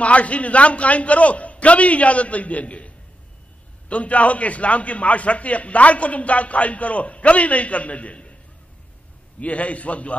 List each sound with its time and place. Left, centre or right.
0.0 s a man's voice: left
3.9 s a man's voice: left
9.4 s a man's voice: left